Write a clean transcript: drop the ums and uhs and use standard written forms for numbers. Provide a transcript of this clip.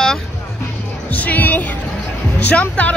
She jumped out.